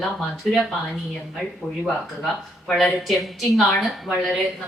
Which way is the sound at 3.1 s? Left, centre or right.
Centre.